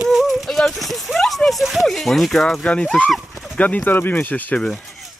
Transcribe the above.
Ej, ale to się straszne, ja się boję. Monika, zgadnij, co robimy się z ciebie.